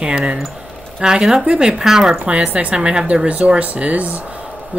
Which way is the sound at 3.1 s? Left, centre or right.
Right.